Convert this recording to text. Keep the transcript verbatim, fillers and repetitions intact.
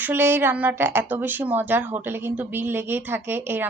আসলে এই রান্নাটা এত বেশি মজার, হোটেলে কিন্তু বিল লেগেই থাকে এই।